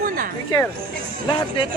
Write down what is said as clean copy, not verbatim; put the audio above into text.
Muna. Teacher, lahat dito.